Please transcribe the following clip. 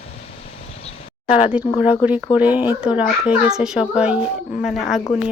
সারাদিন ঘোরাঘুরি করে এই তো রাত হয়ে গেছে, সবাই মানে আগুন।